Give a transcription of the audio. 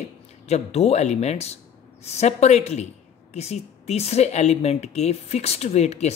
जब दो elements separately किसी तीसरे एलिमेंट के फिक्स्ड वेट के।